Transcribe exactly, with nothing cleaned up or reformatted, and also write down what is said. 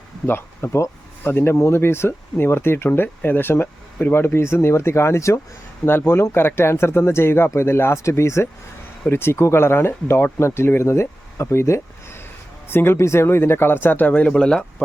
ഇതാ, അപ്പോൾ അതിന്റെ മൂന്ന് പീസ് നിവർത്തിയിട്ടുണ്ട്. ഏകദേശം ഒരുപാട് പീസ് നിവർത്തി കാണിച്ചു. എന്നാൽ പോലും കറക്റ്റ് ആൻസർ തന്നെ ചെയ്യുക. അപ്പോൾ ഇത് ലാസ്റ്റ് പീസ് ഒരു ചിക്കു കളറാണ് ഡോട്ട് നെറ്റിൽ വരുന്നത്. അപ്പോൾ ഇത് സിംഗിൾ പീസേ ഉള്ളൂ. ഇതിന്റെ colour chart available അല്ല.